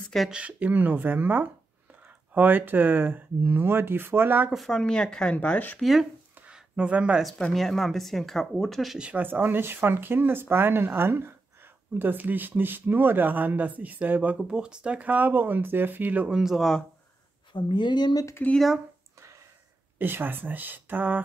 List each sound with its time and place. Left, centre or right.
0.3 s speech: right
4.6 s speech: centre
5.8 s speech: centre
6.5 s speech: centre
7.5 s speech: centre
9.1 s speech: right
14.5 s speech: centre
16.3 s speech: centre
18.4 s speech: left
20.0 s speech: right